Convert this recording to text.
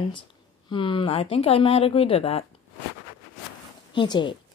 I think I might agree to that. Handshake.